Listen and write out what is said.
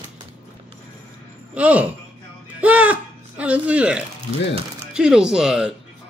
Oh. Ah, I didn't see that. Yeah. Cheeto slide.